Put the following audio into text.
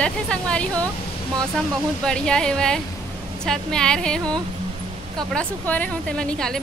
हे संगवारी हो, मौसम बहुत बढ़िया हेवय। छत में आए रहे हो, कपड़ा सुखो रहे हो, तेला निकाले।